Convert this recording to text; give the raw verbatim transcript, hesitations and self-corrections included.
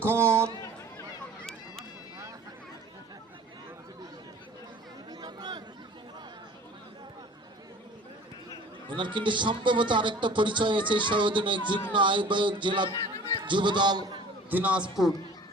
এখন ওনার কিন্তু সম্ভবত আরেকটা পরিচয় আছে, সহ অধিনায়ক, যুগ্ম আহ্বায়ক, জেলা যুবদল, দিনাজপুর।